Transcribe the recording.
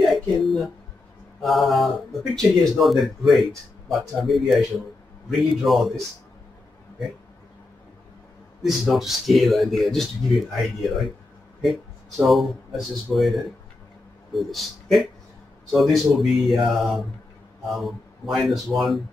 I can, the picture here is not that great, but maybe I shall redraw this. Okay, this is not to scale or anything, just to give you an idea, right? Okay, so let's just go ahead and do this. Okay, so this will be -1.